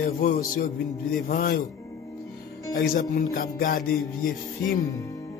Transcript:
Sèvo yo, se yo ki vin devan yo. Pa egzanp, moun k ap gade vye fim.